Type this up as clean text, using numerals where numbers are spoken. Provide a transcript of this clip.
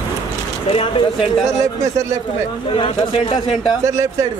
Sir यहाँ पे sir centre, sir left में, सर लेफ्ट में, sir centre, centre, sir left side.